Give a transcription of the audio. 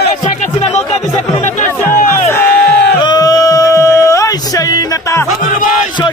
শেখ হাসিনা নৌকা দিছে কোন নেতা আছে? সেই নেতা।